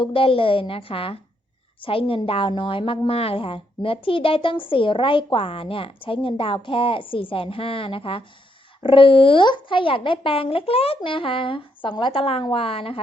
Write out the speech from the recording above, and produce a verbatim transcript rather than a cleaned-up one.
ได้เลยนะคะ ใช้เงินดาวน์น้อยมากๆเลยค่ะ เนื้อที่ได้ตั้งสี่ไร่กว่าเนี่ย ใช้เงินดาวน์แค่ สี่แสนห้าหมื่นนะคะ หรือถ้าอยากได้แปลงเล็กๆนะคะ สองร้อย ตารางวานะคะ